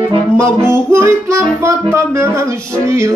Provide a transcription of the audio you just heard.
Mă uit la fata mea și